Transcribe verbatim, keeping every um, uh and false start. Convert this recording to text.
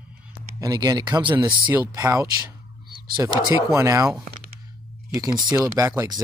And again, it comes in this sealed pouch. So if you take one out, you can seal it back like